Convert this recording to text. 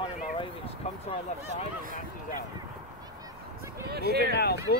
All right, we just come to our left side and Matthew's out. Move it now. Move.